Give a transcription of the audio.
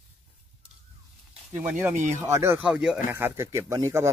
จริงวันนี้เรามีออเดอร์เข้าเยอะนะครับ จะเก็บวันนี้ก็ประ